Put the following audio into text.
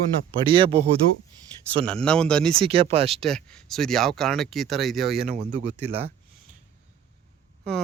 ಪಡೆಯಬಹುದು. ಸೊ ನನ್ನ ಒಂದು ಅನಿಸಿಕೆಯಪ್ಪ ಅಷ್ಟೇ. ಸೊ ಇದು ಯಾವ ಕಾರಣಕ್ಕೆ ಈ ಥರ ಇದೆಯೋ ಏನೋ ಒಂದು ಗೊತ್ತಿಲ್ಲ.